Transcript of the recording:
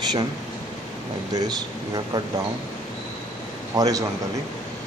Like this, you have cut down horizontally.